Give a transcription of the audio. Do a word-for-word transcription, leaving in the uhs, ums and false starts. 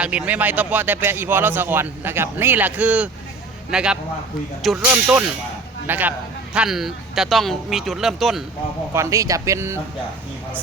ดินไม่ไหมตะเปาะแต่แปะอีพอเราสะอ่อนนะครับ นี่แหละคือ นะครับ จุดเริ่มต้น นะครับ ท่านจะต้องมีจุดเริ่มต้น ก่อนที่จะเป็น